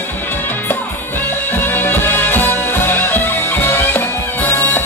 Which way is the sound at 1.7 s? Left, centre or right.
Left.